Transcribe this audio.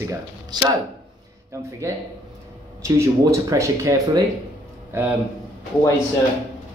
Ago. So, don't forget, choose your water pressure carefully. Always.